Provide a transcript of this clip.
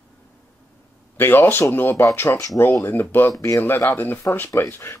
They also know about Trump's role in the bug being let out in the first place.